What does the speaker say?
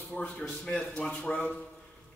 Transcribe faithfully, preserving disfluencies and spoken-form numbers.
Forster Smith once wrote,